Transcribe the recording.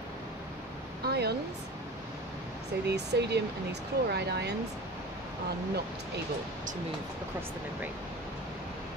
Ions, so these sodium and these chloride ions, are not able to move across the membrane.